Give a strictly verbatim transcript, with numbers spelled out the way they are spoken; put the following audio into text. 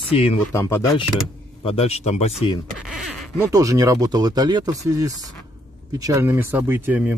Бассейн вот там подальше, подальше там бассейн. Но тоже не работал это лето в связи с печальными событиями.